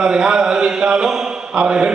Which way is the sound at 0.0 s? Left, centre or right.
Centre.